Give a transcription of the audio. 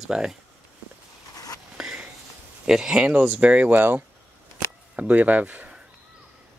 By. It handles very well. I believe I've